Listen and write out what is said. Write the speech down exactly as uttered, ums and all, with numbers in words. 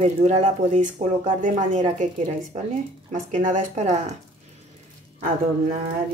Verdura la podéis colocar de manera que queráis, ¿vale? Más que nada es para adornar.